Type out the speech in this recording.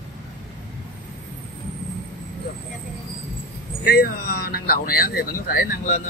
Cái nâng đầu này thì mình có thể nâng lên.